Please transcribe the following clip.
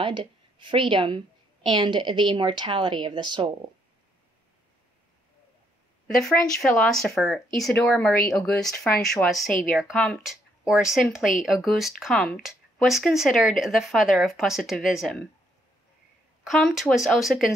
Freedom, and the immortality of the soul. The French philosopher Isidore Marie Auguste François Xavier Comte, or simply Auguste Comte, was considered the father of positivism. Comte was also